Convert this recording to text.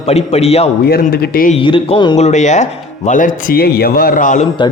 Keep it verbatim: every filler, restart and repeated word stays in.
படிப்படியாக உயர்ந்துக்கிட்டே இருக்கும். உங்களுடைய வளர்ச்சியை எவராலும் தடு.